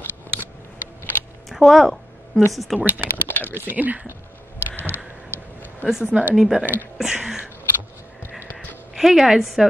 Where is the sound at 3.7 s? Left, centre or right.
Right.